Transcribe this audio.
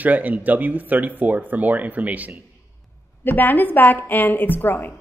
In W34 for more information. The band is back and it's growing.